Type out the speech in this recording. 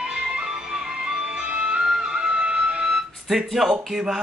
Stage-nya oke banget.